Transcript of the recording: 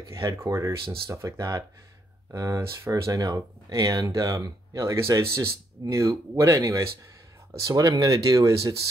Headquarters and stuff like that, as far as I know. And yeah, like I said, it's just new. Anyways, so what I'm going to do is it's